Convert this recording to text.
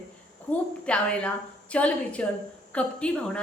खूप त्यावेळेला चलबिचल, कपटी भावना.